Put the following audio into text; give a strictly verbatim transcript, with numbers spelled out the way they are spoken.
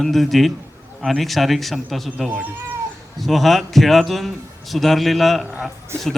आनंद देईल आणि शारीरिक क्षमतासुद्धा वाढेल. सो हा खेळातून सुधारलेला सुधार.